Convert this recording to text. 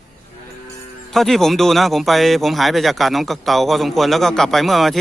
เท่าที่ผมดูนะ ผมหายไปจากกาดหนองเต่าพอสมควรแล้วก็กลับไปเมื่อวันอาทิตย์